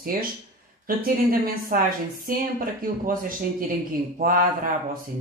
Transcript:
Vocês. Retirem da mensagem sempre aquilo que vocês sentirem que enquadra à vossa